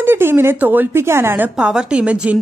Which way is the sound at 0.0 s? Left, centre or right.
Right.